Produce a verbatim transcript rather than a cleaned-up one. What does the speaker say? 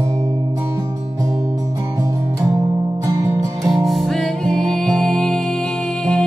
Fade.